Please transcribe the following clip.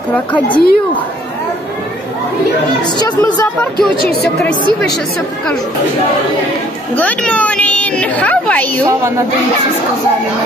Крокодил. Сейчас мы в зоопарке, очень все красиво, сейчас все покажу. Good morning, how are you? Слава, надо идти, сказали.